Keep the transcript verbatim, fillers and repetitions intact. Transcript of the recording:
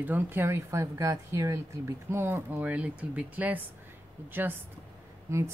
I don't care if I've got here a little bit more or a little bit less, it just needs.